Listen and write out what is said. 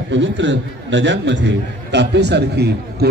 पवित्र नद्यांमध्ये तापीसारखी.